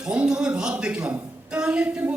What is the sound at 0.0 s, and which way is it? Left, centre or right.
A man's voice, centre.